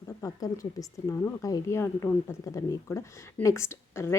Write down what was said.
కూడా పక్కన చూపిస్తున్నాను. ఒక ఐడియా అంటూ ఉంటుంది కదా మీకు కూడా. నెక్స్ట్.